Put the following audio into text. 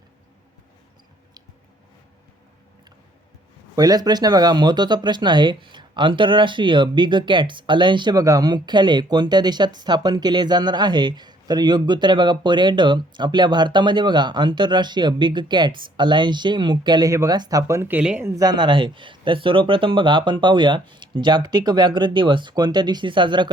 पहिलाच प्रश्न बघा, महत्त्वाचा प्रश्न आहे, आंतरराष्ट्रीय बिग कॅट्स अलायन्सचे बघा मुख्यालय कोणत्या देशात स्थापन केले जाणार आहे? तर योग्य उत्तर आहे बघा पर्याय ड, आपल्या भारतामध्ये बघा आंतरराष्ट्रीय बिग कॅट्स अलायन्सचे मुख्यालय हे बघा स्थापन केले जाणार आहे. तर सर्वप्रथम बघा आपण पाहूया जागतिक व्याघ्र दिवस कोणत्या दिवशी साजरा